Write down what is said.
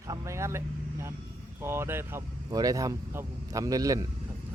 ทำไปงั้นแหละงานพอได้ทำ พอได้ทำ ครับผม ทำเล่น ครับ